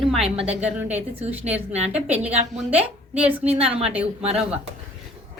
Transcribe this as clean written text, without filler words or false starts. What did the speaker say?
మా అమ్మ దగ్గర నుండి అయితే చూసి నేర్చుకున్నా. అంటే పెళ్లి కాకముందే నేర్చుకునింది అనమాట ఈ ఉప్మా రవ్వ.